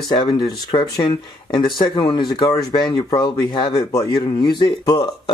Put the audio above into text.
This app in the description. And the second one is a GarageBand. You probably have it, but you don't use it. But